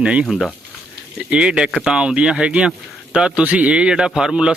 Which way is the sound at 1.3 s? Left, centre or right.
Centre.